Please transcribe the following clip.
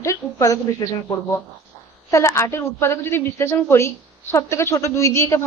উৎপাদক বিশ্লেষণ করব। তাহলে 8-এর উৎপাদক যদি বিশ্লেষণ করি, সব থেকে ছোট 2 দিয়ে।